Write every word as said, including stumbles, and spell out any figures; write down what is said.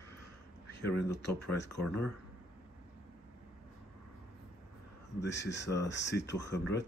Here in the top right corner. This is a C two hundred.